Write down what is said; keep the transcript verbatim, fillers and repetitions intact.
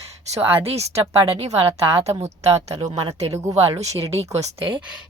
So అది ఇష్టపడని వాళ్ళ తాత ముత్తాతలు మన తెలుగు వాళ్ళు షిరిడీకి వస్తే.